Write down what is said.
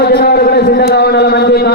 కూడా సిద్ధంగా ఉండాలి. మంచి.